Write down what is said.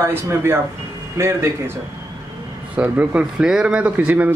इसमें भी आप फ्लेयर देखें सर। सर बिल्कुल फ्लेयर में तो किसी में भी।